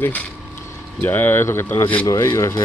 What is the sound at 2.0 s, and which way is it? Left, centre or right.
Speech, left.